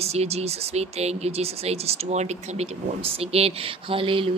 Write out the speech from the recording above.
You, Jesus. We thank you, Jesus. I just want to commit once again. Hallelujah.